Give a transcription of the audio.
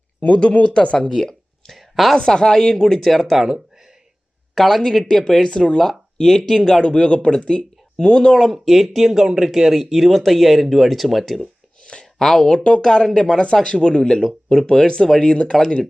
മുതുമൂത്ത സംഖ്യ. ആ സഹായിയും കൂടി ചേർത്താണ് കളഞ്ഞു കിട്ടിയ പേഴ്സിലുള്ള ATM card ഉപയോഗപ്പെടുത്തി മൂന്നോളം ATM കൗണ്ടറിൽ കയറി 25,000 രൂപ അടിച്ചു മാറ്റിയത്. ആ ഓട്ടോക്കാരന്റെ മനസാക്ഷി പോലും ഇല്ലല്ലോ, ഒരു പേഴ്സ് വഴിയിൽ നിന്ന് കളഞ്ഞു കിട്ടി.